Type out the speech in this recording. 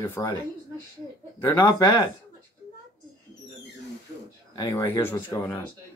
To Friday. They're not bad. Anyway, here's what's going on.